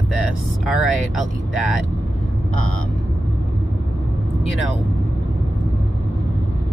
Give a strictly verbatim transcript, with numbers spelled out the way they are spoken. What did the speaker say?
This. All right, I'll eat that. Um, you know,